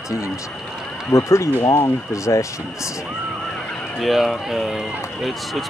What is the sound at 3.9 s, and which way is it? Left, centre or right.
Speech, centre.